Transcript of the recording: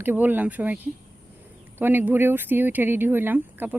বললাম সবাইকে। তো অনেক ভোরে উঠছি, উঠে রেডি হইলাম, কাপড়।